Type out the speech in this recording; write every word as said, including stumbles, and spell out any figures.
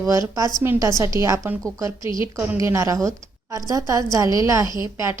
वर पाच मिनिटासाठी आपण कुकर प्रीहीट करून घेणार आहोत. अर्धा तास झालेला आहे. बॅटर.